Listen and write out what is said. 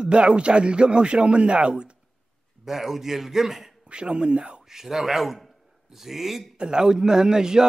باعوا تاع القمح وشراو منا عود. باعوا ديال القمح وشراو منا عود. شراو عود. زيد. العود مهما جا.